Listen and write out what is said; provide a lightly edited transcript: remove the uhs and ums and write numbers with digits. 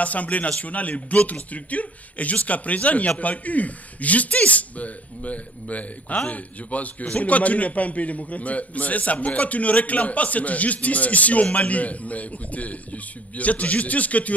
L'Assemblée nationale et d'autres structures, et jusqu'à présent, il n'y a pas eu justice. Mais écoutez, Hein? je pense que Pourquoi tu le Mali n'est pas un pays démocratique. C'est ça. Pourquoi tu ne réclames pas cette justice ici au Mali? Mais écoutez, je suis bien Cette justice que tu